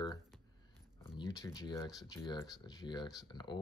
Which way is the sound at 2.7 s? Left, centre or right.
Centre.